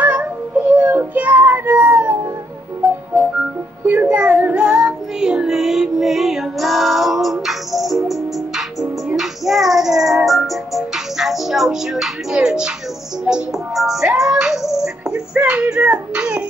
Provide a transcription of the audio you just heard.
You gotta love me and leave me alone. You gotta. I chose you, you didn't choose me. So you say you love me.